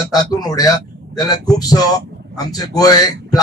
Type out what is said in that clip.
तातूंत उडया जाल्यार खुबसो आमचे गोंय.